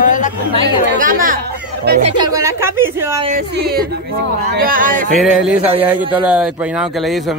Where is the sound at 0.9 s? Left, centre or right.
Right.